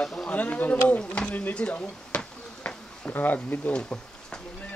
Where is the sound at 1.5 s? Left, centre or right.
Left.